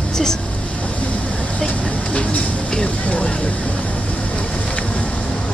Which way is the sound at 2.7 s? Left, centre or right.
Left.